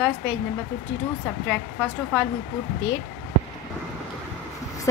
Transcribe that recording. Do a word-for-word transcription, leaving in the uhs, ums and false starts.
Page number fifty-two, subtract. First of all we put date.